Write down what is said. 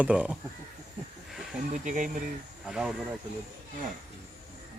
മാത്രോ? എന്ത് പറ്റിയ കൈമര്? അതാ അവിടുത്തെ ആക്സിഡന്റ്. ആ.